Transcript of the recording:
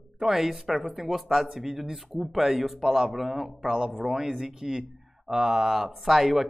Então é isso, espero que vocês tenham gostado desse vídeo. Desculpa aí os palavrões e que saiu aqui.